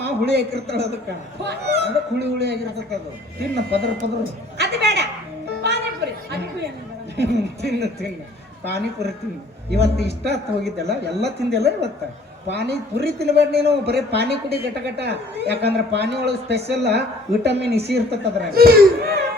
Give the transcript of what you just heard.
ಹುಳಿ ಹಾಕಿರ್ತಾಳ ಅದಕ್ಕೆ. ಅದಕ್ಕೆ ಹುಳಿ ಹುಳಿ ಆಗಿರ್ತದ ಅದು. ತಿನ್ನ ಪದ್ರ ಪದ್ರ. ಅದು ಬೇಡ, ಪಾನಿಪುರಿ ಅದಕ್ಕೂ ಏನು? ತಿನ್ನು ತಿನ್ನು, ಪಾನಿಪುರಿ ತಿನ್ನು. ಇವತ್ತು ಇಷ್ಟ ಆತ್ ಹೋಗಿದ್ದೆಲ್ಲ, ಎಲ್ಲ ತಿಂದೆಲ್ಲ. ಇವತ್ತು ಪಾನಿಪುರಿ ತಿನ್ಬೇಡ ನೀನು, ಬರೀ ಪಾನಿ ಕುಡಿ ಗಟ ಗಟ. ಯಾಕಂದ್ರೆ ಪಾನಿ ಒಳಗೆ special vitamin C ಇರ್ತದ ಅದ್ರಾಗ.